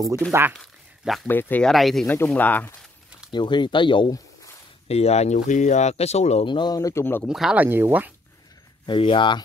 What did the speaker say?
Của chúng ta. Đặc biệt thì ở đây thì nói chung là nhiều khi tới vụ thì nhiều khi cái số lượng nó nói chung là cũng khá là nhiều quá. Thì.